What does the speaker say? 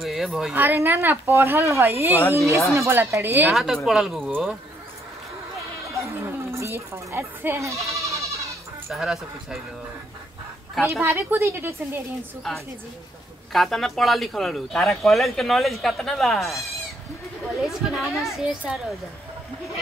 ए भैया। अरे ना ना, पढ़ल है, इंग्लिश में बोला तड़ी। कहाँ तक पढ़ल बुगो? BA final. अच्छा। तहरा से पूछाइल हो। मेरी भाभी खुद इंट्रोडक्शन दे रही हैं, पूछ लीजिए। कातना पढ़ा लिखल हड़ू? तारा कॉलेज के नॉलेज कितना बा? कॉलेज के नाम है शेर शाह रोजा।